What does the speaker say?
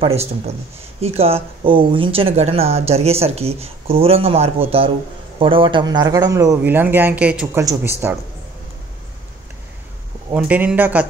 పడేస్తుంటుంది. ఇక ఓ ఊహించని ఘటన జరిగేసరికి క్రూరంగా మారిపోతారు. పొడవటం, నరకడంలో విలన్ గ్యాంగ్కే చుక్కలు చూపిస్తాడు. ఒంటినిండా.